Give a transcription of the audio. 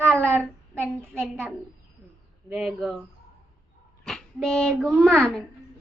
Colour pencil തന്നു. ബാഗോ? ബാഗും മാമൻ.